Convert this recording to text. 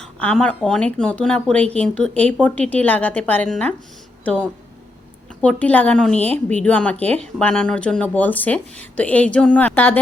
আমার অনেক নতুন আপুরাই কিন্তু এই পট্টিটি লাগাতে পারেন না, তো পট্টি লাগানো নিয়ে ভিডিও আমাকে বানানোর জন্য বলছে। তো এই জন্য তাদের।